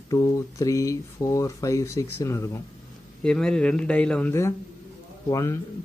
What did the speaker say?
2 3 4 5 6ன்னு இருக்கும். இதேமாதிரி ரெண்டு டையில் வந்து 1.